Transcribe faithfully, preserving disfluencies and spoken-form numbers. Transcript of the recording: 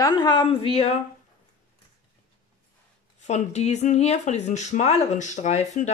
Dann haben wir von diesen hier, von diesen schmaleren Streifen,